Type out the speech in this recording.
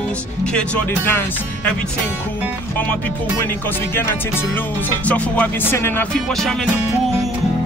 Kids all they dance, everything cool. All my people winning 'cause we get nothing to lose. So for I've been sinning, I feel wash I'm in the pool.